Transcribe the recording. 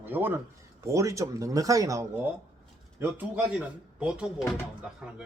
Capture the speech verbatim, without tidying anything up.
요거는 볼이 좀 넉넉하게 나오고 요 두 가지는 보통 볼로 나온다 하는 거예요.